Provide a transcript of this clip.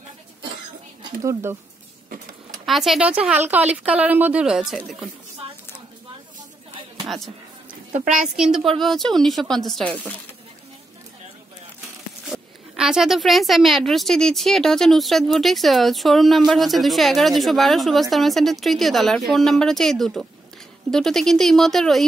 দূর দাও। আচ্ছা, এটা হচ্ছে হালকা অলিভ কালারের মধ্যে রয়েছে, দেখুন। আচ্ছা, তো প্রাইস কিন্তু পড়বে হচ্ছে 1950 টাকা করে। আচ্ছা, তো ফ্রেন্ডস আমি অ্যাড্রেসটি দিচ্ছি। এটা হচ্ছে নুসরাত boutiques, showroom number হচ্ছে 211, 212, সুভাষ থার্মা সেন্টার, তৃতীয় তলার। ফোন নাম্বার হচ্ছে এই দুটো, দুটোতে কিন্তু ইমোতে।